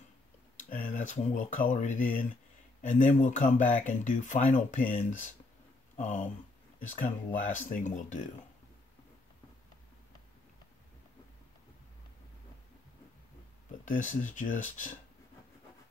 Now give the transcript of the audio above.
And that's when we'll color it in. And then we'll come back and do final pins. It's kind of the last thing we'll do. But this is just